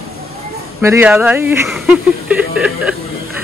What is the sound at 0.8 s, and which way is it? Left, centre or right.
A man's voice, centre.